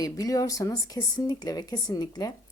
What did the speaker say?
Biliyorsanız kesinlikle ve kesinlikle.